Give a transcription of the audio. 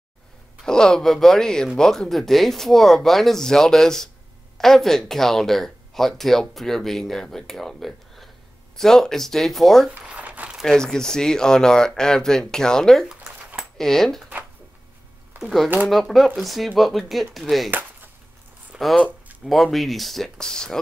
Hello everybody, and welcome to day 4 of Mine and Zelda's Advent Calendar. Hot Tail Pure Being Advent Calendar. So, it's day 4, as you can see on our Advent Calendar, and we're going to go ahead and open up and see what we get today. Oh, more meaty sticks.